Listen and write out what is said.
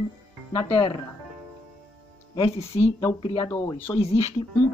na terra. Esse sim é o Criador. Só existe um.